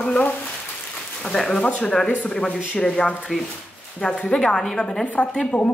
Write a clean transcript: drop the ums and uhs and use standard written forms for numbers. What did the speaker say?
Vabbè, ve lo faccio vedere adesso prima di uscire gli altri regali. Vabbè, nel frattempo comunque.